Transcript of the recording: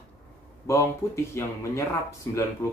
Bawang putih yang menyerap 90%